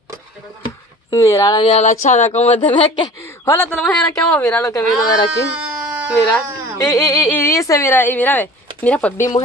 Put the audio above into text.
Mira, mira la chana cómo es de meque. Hola, te lo vas a ver aquí a vos. Mira lo que vino a ver aquí. Mira. Y dice, mira, y mira, ve. Mira, pues vimos.